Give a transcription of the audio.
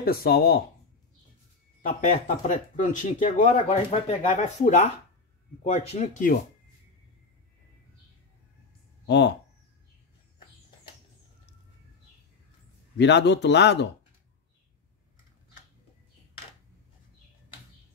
Pessoal, ó. Tá perto, tá prontinho aqui agora. Agora a gente vai pegar e vai furar um cortinho aqui, ó. Ó. Virar do outro lado, ó.